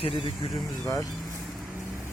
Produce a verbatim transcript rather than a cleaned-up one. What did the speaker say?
Bir gülümüz var.